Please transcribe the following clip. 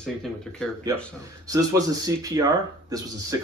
Same thing with their characters. Yep. So this was a CPR. This was a